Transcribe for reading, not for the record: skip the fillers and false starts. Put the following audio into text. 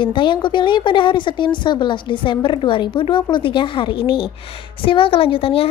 Cinta yang Kupilih pada hari Senin 11 Desember 2023 hari ini. Simak kelanjutannya.